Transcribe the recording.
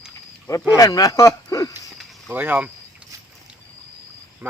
เพื่อนมา คุณผู้ชม